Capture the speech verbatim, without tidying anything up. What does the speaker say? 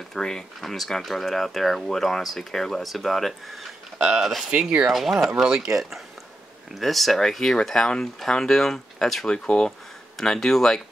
Three. I'm just gonna throw that out there. I would honestly care less about it. Uh, the figure, I want to really get this set right here with Hound Houndoom. That's really cool. And I do like